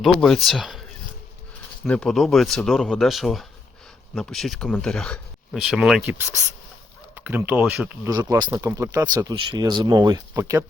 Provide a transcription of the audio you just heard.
Подобається, не подобається, дорого, дешево. Напишіть в коментарях. Ну, ще маленький пс-пс. Крім того, що тут дуже класна комплектація, тут ще є зимовий пакет.